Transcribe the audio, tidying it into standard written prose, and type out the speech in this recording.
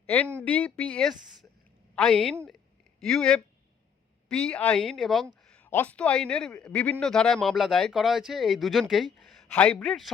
NDPS আইন, UAP আইন এবং অস্ত্র আইনের বিভিন্ন ধারায় মামলা দায়ের করা হয়েছে। এই দুজনকেই হাইব্রিড।